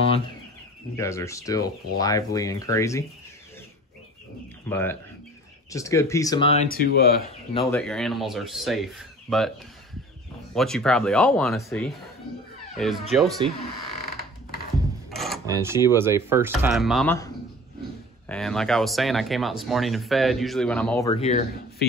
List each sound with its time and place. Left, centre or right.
0.9 s speech: centre
4.6 s speech: centre
6.7 s speech: left
7.6 s speech: centre
10.5 s speech: centre
15.0 s a sound: centre
15.4 s speech: centre
18.3 s speech: centre
21.1 s speech: left